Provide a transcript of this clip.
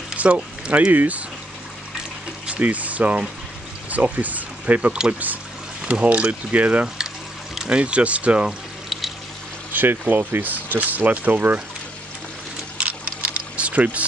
So I use these office paper clips to hold it together, and it's just shadecloth is just leftover strips.